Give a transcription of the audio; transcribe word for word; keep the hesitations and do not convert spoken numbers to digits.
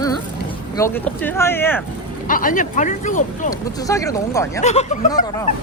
여기 껍질 사이에 아, 아니야, 바를 수가 없어. 뭐 주사기로 넣은 거 아니야? 존나 달아.